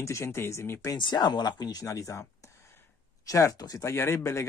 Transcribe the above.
20 centesimi, pensiamo alla quindicinalità. Certo, si taglierebbe le